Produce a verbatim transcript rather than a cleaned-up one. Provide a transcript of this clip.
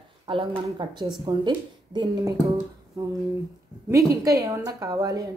అలా మనం కట్ చేసుకోండి. దీన్ని మీకు మీకు ఇంకా ఏమన్నా కావాలి అంటే.